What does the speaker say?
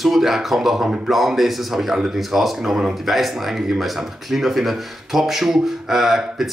Der kommt auch noch mit blauen Laces, habe ich allerdings rausgenommen und die weißen reingegeben, weil ich es einfach cleaner finde. Top-Schuh,